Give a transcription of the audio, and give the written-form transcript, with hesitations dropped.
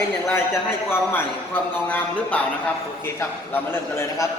เป็นอย่างไรจะให้ความใหม่ความเงางามหรือเปล่านะครับโอเคครับเรามาเริ่มกันเลยนะครับ